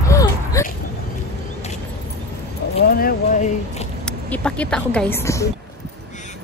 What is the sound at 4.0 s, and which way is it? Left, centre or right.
Speech, centre.